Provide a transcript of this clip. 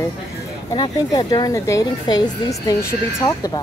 And I think that during the dating phase, these things should be talked about.